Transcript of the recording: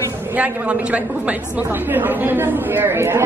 Ja, ik heb er al een beetje bij boven, maar ik smot al.